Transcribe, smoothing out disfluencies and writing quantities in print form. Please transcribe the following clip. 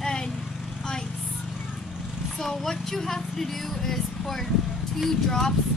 And ice. So what you have to do is pour 2 drops.